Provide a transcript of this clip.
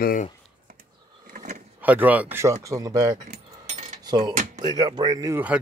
Hydraulic shocks on the back. So they got brand new.